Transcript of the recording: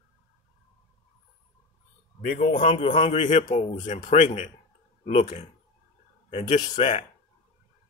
Big old hungry, hungry hippos and pregnant looking and just fat.